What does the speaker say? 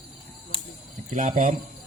นักกีฬาพร้อม